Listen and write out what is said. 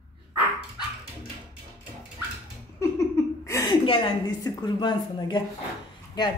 Gel annesi kurban sana, gel. Gel.